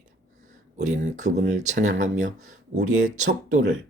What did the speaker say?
우리는 그분을 찬양하며 우리의 척도를